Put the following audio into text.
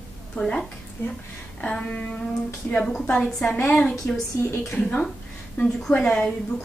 Polak, qui lui a beaucoup parlé de sa mère et qui est aussi écrivain. Donc du coup, elle a eu beaucoup